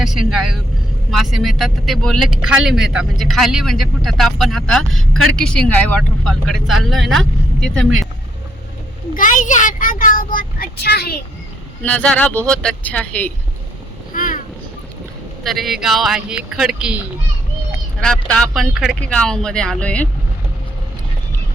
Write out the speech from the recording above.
शिंगाळे मासे मिळतात, तर ते बोलले की खाली मिळतात. म्हणजे खाली म्हणजे कुठं? तर आपण आता खडकी शिंगाळे वॉटरफॉलकडे चाललोय ना, तिथं मिळत. गाइस, यहाँ का गांव बहुत अच्छा है. नजारा बहुत अच्छा है. हाँ. तर हे गाव आहे खडकी. तर आता आपण खडकी गावामध्ये आलोय.